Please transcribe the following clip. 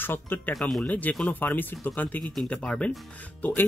70 টাকা মূল্যে যে কোনো ফার্মেসির দোকান থেকে কিনতে পারবেন। তো এই